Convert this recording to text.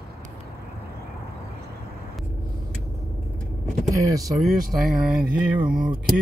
Yeah, so we were staying around here when we were kids.